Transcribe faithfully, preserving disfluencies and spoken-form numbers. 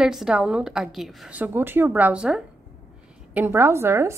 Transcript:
Let's download a GIF. So go to your browser. In browser,